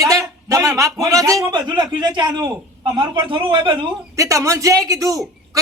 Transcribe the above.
તમારે માપ ખોટો છે? હિસાબમાં બધું લખ્યું છે ચાનું, અમારું પર થોડું હોય બધું. તે તમને છે કીધું.